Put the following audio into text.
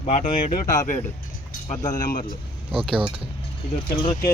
Bottom 7, top 7, 14 నెంబర్లు. Okay okay. ఇది చిల్లర.